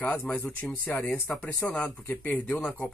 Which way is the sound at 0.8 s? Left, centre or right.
Left.